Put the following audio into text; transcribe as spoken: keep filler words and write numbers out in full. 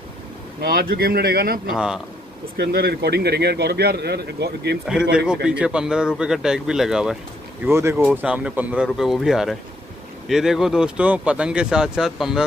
आज जो गेम लड़ेगा ना अपना, हाँ उसके अंदर रिकॉर्डिंग करेंगे यार गौरव यार, यार गेम्स की। अरे देखो पीछे पंद्रह रुपए का टैग भी लगा हुआ है, वो देखो वो सामने पंद्रह रुपए वो भी आ रहा है। ये देखो दोस्तों पतंग के साथ साथ पंद्रह।